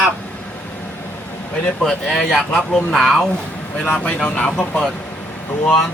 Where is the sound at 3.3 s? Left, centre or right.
Left.